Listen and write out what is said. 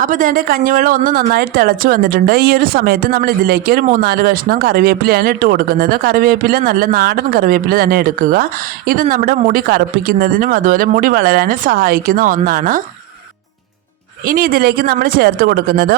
അപ്പോൾ ഇതിന്റെ കഞ്ഞിവെള്ളം ഒന്ന് നന്നായി തിളച്ച് വന്നിട്ടുണ്ട്. ഈ ഒരു സമയത്ത് നമ്മൾ ഇതിലേക്ക് ഒരു 3-4 കഷ്ണം കറിവേപ്പിലയാണ് ഇട്ട് കൊടുക്കുന്നത്. കറിവേപ്പില നല്ല നാടൻ കറിവേപ്പില തന്നെ എടുക്കുക. ഇത് നമ്മുടെ മുടി കറുപ്പിക്കുന്നതിനും അതുപോലെ മുടി വളരാനും സഹായിക്കുന്ന ഒന്നാണ്. ഇനി ഇതിലേക്ക് നമ്മൾ ചേർത്ത് കൊടുക്കുന്നത്